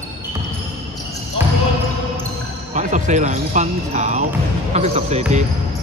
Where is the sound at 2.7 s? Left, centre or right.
Right.